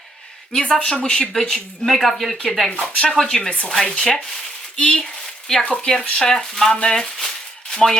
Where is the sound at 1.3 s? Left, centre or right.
Centre.